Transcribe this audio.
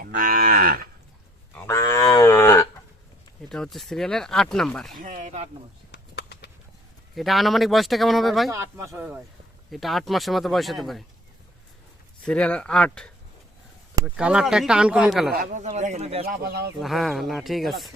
এটা হচ্ছে সিরিয়ালের 8 নাম্বার। হ্যাঁ, এটা 8 নম্বর। এটা আনুমানিক বয়সটা কেমন হবে ভাই? 8 মাস হবে ভাই। এটা 8 মাসের মতো বয়স হতে পারে। সিরিয়ালের 8। তবে কালারটা একটা আনকমন কালার। হ্যাঁ, না ঠিক আছে।